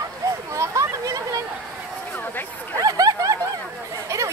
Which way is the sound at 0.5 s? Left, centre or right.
Right.